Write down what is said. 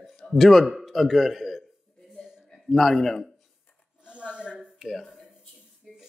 Do a good hit. A good hit, okay. Not, you know. I'm not gonna hit you. You're good.